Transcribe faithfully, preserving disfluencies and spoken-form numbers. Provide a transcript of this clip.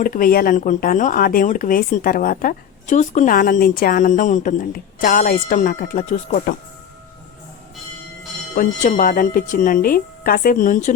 దేవుడికి వేయాలనుకుంటానో ఆ దేవుడికి వేసిన తర్వాత చూసుకుని ఆనందించే ఆనందం ఉంటుందండి. చాలా ఇష్టం నాకు అట్లా చూసుకోవటం. కొంచెం బాధ అనిపించిందండి. కాసేపు నుంచు.